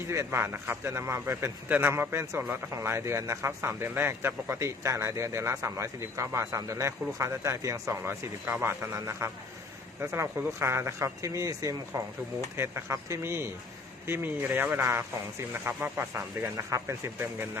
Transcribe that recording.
21 บาทนะครับ จะนำมาเป็นส่วนลดของรายเดือนนะครับ 3 เดือนแรกจะปกติจ่ายรายเดือนเดือนละ 349 บาท 3 เดือนแรกคุณลูกค้าจะจ่ายเพียง 249 บาทเท่านั้นนะครับ และสำหรับคุณลูกค้านะครับที่มีซิมของ True Move H นะครับที่มีระยะเวลาของซิมนะครับมากกว่า 3 เดือนนะครับ เป็นซิมเติมเงิน